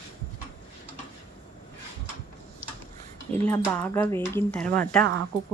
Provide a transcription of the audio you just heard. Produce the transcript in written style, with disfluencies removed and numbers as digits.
ఇలా బాగా వేగిన తర్వాత ఆకుకూర.